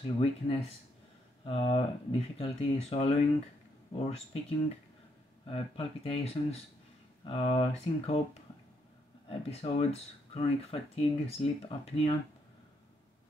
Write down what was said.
Weakness, difficulty swallowing or speaking, palpitations, syncope episodes, chronic fatigue, sleep apnea.